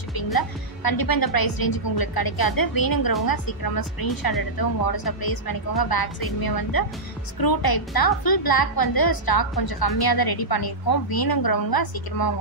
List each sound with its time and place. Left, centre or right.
0.1 s a woman's voice: left